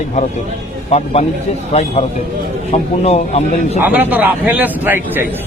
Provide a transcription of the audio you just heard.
ভারতের পাট বাণিজ্যে স্ট্রাইক, ভারতের সম্পূর্ণ আমদানি নিষেধ। আমরা তো রাফেলের স্ট্রাইক চাইছি।